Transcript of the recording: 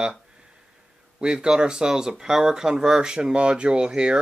We've got ourselves a power conversion module here.